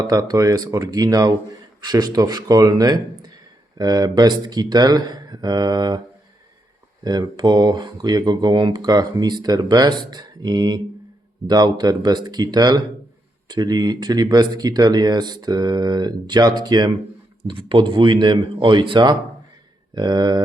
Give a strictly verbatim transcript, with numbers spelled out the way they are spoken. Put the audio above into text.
To jest oryginał Krzysztof Szkolny, e, Best Kittel, e, e, po jego gołąbkach mister Best i Daughter Best Kittel, czyli, czyli Best Kittel jest dziadkiem podwójnym ojca.